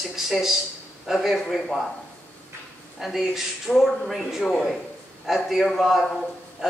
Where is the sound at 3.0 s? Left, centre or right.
Centre.